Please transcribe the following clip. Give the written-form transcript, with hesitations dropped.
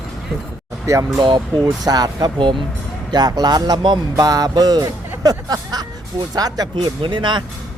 เตรียมรอปูสาดครับผม จากร้านละม่อมบาร์เบอร์ ปูสาดจากผืนมือนี่นะ